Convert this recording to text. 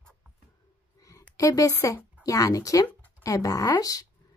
Ebesi yani kim? Eber.